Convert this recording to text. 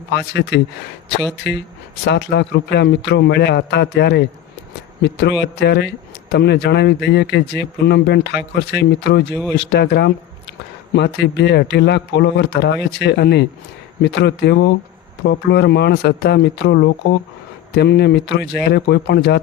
પાસેથી 6થી 7 લાખ રૂપિયા મિત્રો મળ્યા હતા. ત્યારે મિત્રો, અત્યારે તમને જણાવી દઈએ કે જે પૂનમબેન ઠાકોર છે મિત્રો, જેઓ ઇન્સ્ટાગ્રામમાંથી 2-2.5 લાખ ફોલોવર ધરાવે છે અને મિત્રો, તેઓ પોપ્યુલર માણસ હતા. મિત્રો, લોકો તેમને મિત્રો જ્યારે કોઈપણ જાત.